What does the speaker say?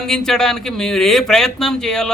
ఉల్లంఘించడానికి మీరు ఏ ప్రయత్నం చేయాలో.